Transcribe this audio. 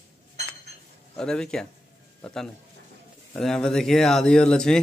और अभी क्या पता नहीं। और यहाँ पे देखिए आदि और लक्ष्मी।